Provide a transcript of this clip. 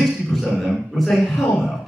60% of them would say hell no.